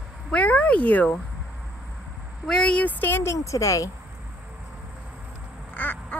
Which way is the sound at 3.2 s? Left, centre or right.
Left.